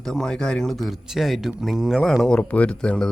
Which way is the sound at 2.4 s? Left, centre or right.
Centre.